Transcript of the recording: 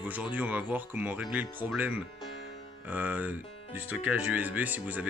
Aujourd'hui, on va voir comment régler le problème du stockage USB si vous avez